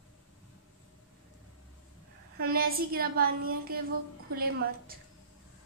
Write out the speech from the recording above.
हमने ऐसी गिरह बांधनी है कि वो खुले मत।